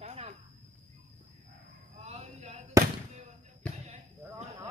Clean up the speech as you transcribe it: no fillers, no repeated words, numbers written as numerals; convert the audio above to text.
6-5.